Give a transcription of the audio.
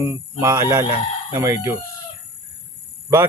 Maalala na may Diyos.